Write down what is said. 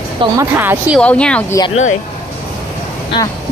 ต้องมาถ่าคิวเอายาวเหยียดเลย อ่ะ